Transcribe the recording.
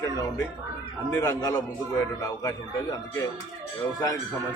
ఉండి అన్ని రంగాల్లో ముందుకు పోయేటువంటి అవకాశం ఉంటుంది. అందుకే వ్యవసాయానికి సంబంధించి.